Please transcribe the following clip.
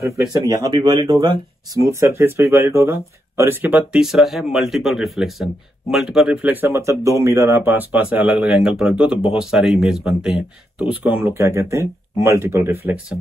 Reflection यहाँ भी valid होगा, स्मूथ सरफेस पे भी वैलिड होगा। और इसके बाद तीसरा है multiple reflection. Multiple reflection मतलब दो मिरर आप आसपास अलग अलग एंगल पर रख दो तो बहुत सारे इमेज बनते हैं, तो उसको हम लोग क्या कहते हैं, मल्टीपल रिफ्लेक्शन।